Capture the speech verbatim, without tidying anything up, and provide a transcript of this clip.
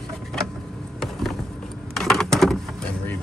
And re